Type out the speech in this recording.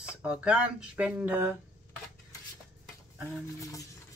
Organspende.